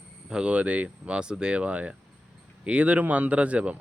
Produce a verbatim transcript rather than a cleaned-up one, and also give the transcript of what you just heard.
ഭഗവതേ വാസുദേവായ. ഏതൊരു മന്ത്രജപം.